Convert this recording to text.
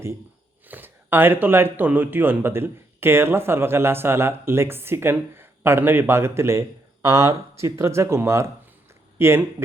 1999 Kerala സർവകലാശാല lexicon പഠന വിഭാഗത്തിലെ R. Chitrajakumar, N.